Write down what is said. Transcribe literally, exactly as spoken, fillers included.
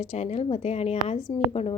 चॅनलमध्ये. आणि आज मी बनवणार.